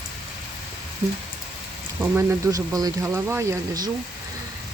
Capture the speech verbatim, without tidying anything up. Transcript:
У мене дуже болить голова, я лежу.